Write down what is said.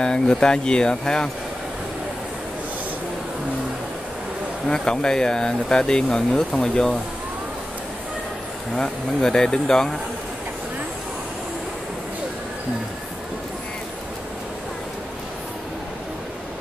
Người ta gì thấy không? Đó, cổng đây người ta đi ngồi nước không rồi vô. Đó, mấy người đây đứng đón á.